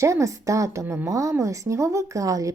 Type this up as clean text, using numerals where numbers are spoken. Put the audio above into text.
Ще ми з татом і мамою сніговика.